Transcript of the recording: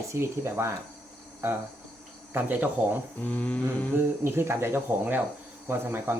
ชีวิตที่แบบว่า ตามใจเจ้าของ คือนี่คือตามใจเจ้าของแล้วเพราะสมัยก่อน